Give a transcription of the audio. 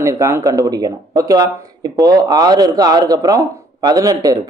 பண்ணியிருக்காங்கன்னு கண்டுபிடிக்கணும். ஓகேவா? இப்போது 6 இருக்குது, 6க்கு அப்புறம் 18 இருக்குது.